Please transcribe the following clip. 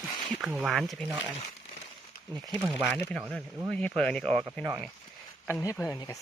เห็ดเผิ้งหวานจ้ะพี่น้อง อันนี้เห็ดเผิ้งหวานเด้อพี่น้องเด้อ โอ้ย เห็ดเผิ้งอันนี้ก็ออกกับพี่น้องนี่ อันเห็ดเผิ้งอันนี้ก็